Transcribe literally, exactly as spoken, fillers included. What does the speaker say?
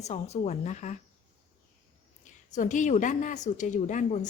สองส่วนนะคะ ส่วนที่อยู่ด้านหน้าสุดจะอยู่ด้านบน